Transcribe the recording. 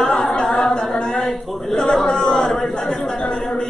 தன்னை.